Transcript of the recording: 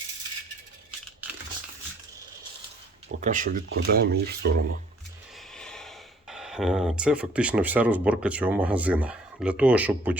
Поки що відкладаємо її в сторону. Це фактично вся розборка цього магазина. Для того, щоб